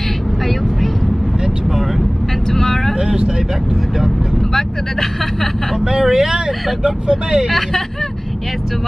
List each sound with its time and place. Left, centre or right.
2.5 s vehicle: centre
6.0 s vehicle: centre
6.3 s speech: right